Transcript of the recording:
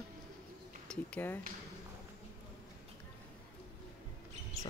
ठीक है।